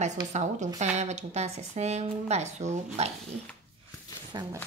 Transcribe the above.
Bài số 6 của chúng ta và chúng ta sẽ sang bài số 7. Sang bài.